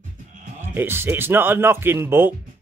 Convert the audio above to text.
It's not a knocking book.